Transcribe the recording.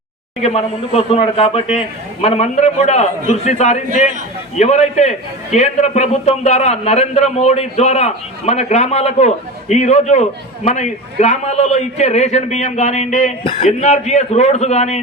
మన ముందుకు వస్తున్నాడు. కాబట్టి మనమందరం కూడా దృష్టి సారించి ఎవరైతే కేంద్ర ప్రభుత్వం ద్వారా నరేంద్ర మోడీ ద్వారా మన గ్రామాలకు ఈ రోజు మన గ్రామాలలో ఇచ్చే రేషన్ బియ్యం కానివ్వండి, ఎన్ఆర్జీఎస్ రోడ్స్ కానివ్వండి.